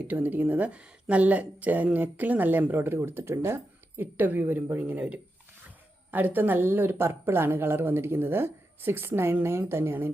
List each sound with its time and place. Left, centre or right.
0.1 s speech: right